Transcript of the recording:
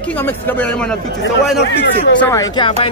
King of Mexico, brother, man, fix it. So why not fix it? So why you can't find